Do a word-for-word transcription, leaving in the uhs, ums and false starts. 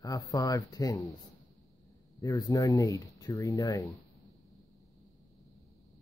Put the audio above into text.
Are five tens. There is no need to rename.